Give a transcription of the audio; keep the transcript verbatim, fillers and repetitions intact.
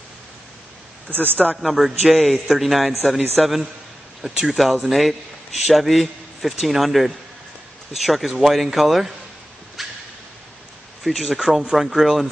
This is stock number J thirty-nine seventy-seven, a two thousand eight Chevy fifteen hundred. This truck is white in color. Features a chrome front grille and